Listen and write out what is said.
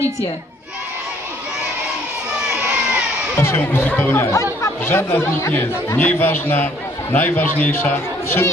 Się uzupełniają. Żadna z nich nie jest mniej ważna, najważniejsza. Wszystkie.